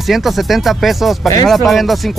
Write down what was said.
170 pesos para que no la paguen 250.